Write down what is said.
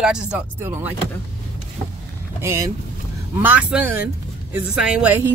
I just still don't like it though. And my son is the same way. He